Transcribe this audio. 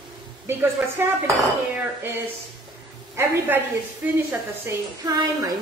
Because what's happening here is everybody is finished at the same time. My